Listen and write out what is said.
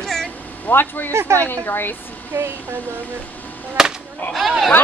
Watch where you're swinging, Grace. Okay. I love it. Oh.